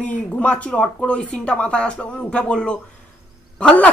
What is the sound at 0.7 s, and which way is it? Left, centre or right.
Speech, centre.